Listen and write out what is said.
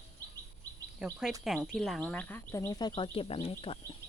เดี๋ยวค่อยแต่งทีหลังนะคะ ตอนนี้ไฟขอเก็บแบบนี้ก่อน